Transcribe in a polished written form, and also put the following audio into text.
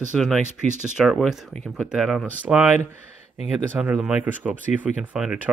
This is a nice piece to start with. We can put that on the slide and get this under the microscope, see if we can find a